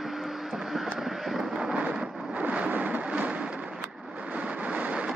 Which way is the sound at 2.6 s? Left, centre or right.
Right.